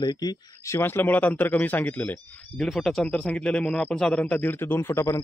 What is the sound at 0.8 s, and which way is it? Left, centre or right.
Speech, left.